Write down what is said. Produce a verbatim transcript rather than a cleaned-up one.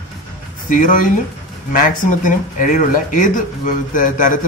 സീറോയിലും മാക്സിമത്തിനും ഇടയിലുള്ള ഏത് തരത്തിൽ.